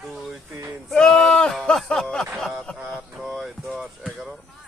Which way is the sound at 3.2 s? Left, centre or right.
Centre.